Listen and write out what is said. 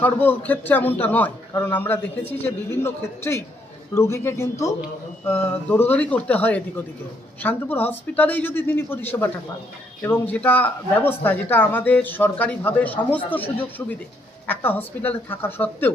সর্বক্ষেত্রে এমনটা নয়, কারণ আমরা দেখেছি যে বিভিন্ন ক্ষেত্রেই রোগীকে কিন্তু দৌড়দৌড়ি করতে হয় এদিক ওদিকে। শান্তিপুর হসপিটালেই যদি তিনি পরিষেবাটা পান এবং যেটা ব্যবস্থা, যেটা আমাদের সরকারিভাবে সমস্ত সুযোগ সুবিধে একটা হসপিটালে থাকা সত্ত্বেও।